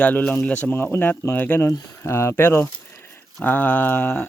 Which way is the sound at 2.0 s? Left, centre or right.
Left.